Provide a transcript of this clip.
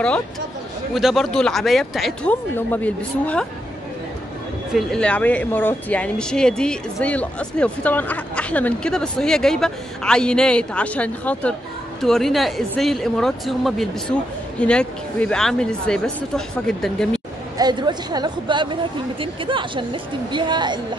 الإمارات. وده برضو العباية بتاعتهم اللي هم بيلبسوها في العباية إماراتي، يعني مش هي دي زي الأصلي، وفي طبعا أحلى من كده، بس هي جايبه عينات عشان خاطر تورينا إزاي الإماراتي هم بيلبسوه هناك بيبقى عامل إزاي. بس تحفة جدا، جميل. دلوقتي إحنا هناخد بقى منها كلمتين كده عشان نختم بيها.